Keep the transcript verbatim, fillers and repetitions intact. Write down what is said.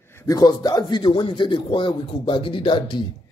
Because that video, when you take the quarrel with Kogbagidi that day,